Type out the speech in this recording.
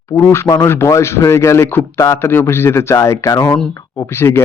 পুরুষ মানুষ বয়স হয়ে গেলে খুব তাড়াতাড়ি অফিসে যেতে চায়, কারণ অফিসে গেলে।